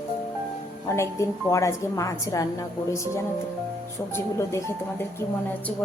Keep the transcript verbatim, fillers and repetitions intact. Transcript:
অনেকদিন পর আজকে মাছ রান্না করেছি, জানো তো। সবজিগুলো দেখে তোমাদের কি মনে হচ্ছে?